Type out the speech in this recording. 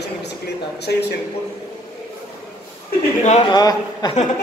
Isang bisikleta, isa yung cellphone. Ah.